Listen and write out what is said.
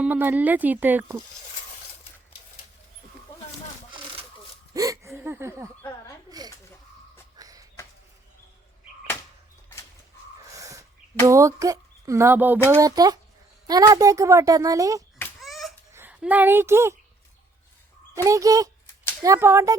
അമ്മ നല്ല ചീത്ത കേക്കും. നോക്ക് എന്നാ ബോബ വരട്ടെ, ഞാൻ അതേക്ക് പോട്ടെ. എന്നാല് എന്നാ എണീക്ക് എണീക്ക്, ഞാൻ പോട്ടെ.